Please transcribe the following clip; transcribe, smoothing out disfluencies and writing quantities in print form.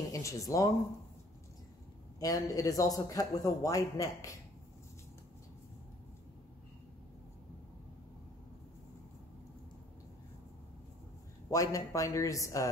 Inches long, and it is also cut with a wide neck. Wide neck binders